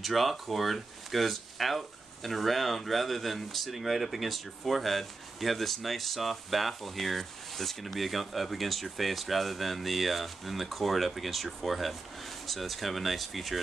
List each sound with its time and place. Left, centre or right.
0.0 s speech: centre